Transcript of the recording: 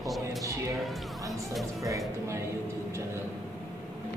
Comment, share, and subscribe to my YouTube channel.